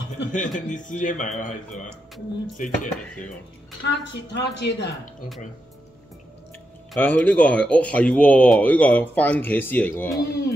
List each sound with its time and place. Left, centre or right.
0.3 s a man's voice: left
3.8 s a woman's voice: left
6.9 s speech: centre